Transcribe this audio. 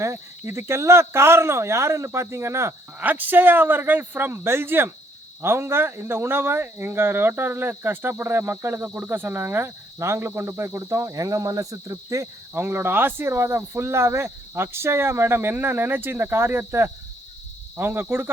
இதுக்கெல்லாம் காரணம் யாருன்னு பார்த்தீங்கன்னா அக்ஷயா அவர்கள் ஃப்ரம் பெல்ஜியம். அவங்க இந்த உணவை எங்கள் ரோட்டரில் கஷ்டப்படுற மக்களுக்கு கொடுக்க சொன்னாங்க. நாங்களும் கொண்டு போய் கொடுத்தோம். எங்கள் மனசு திருப்தி. அவங்களோட ஆசீர்வாதம் ஃபுல்லாகவே. அக்ஷயா மேடம் என்ன நினச்சி இந்த காரியத்தை அவங்க கொடுக்க.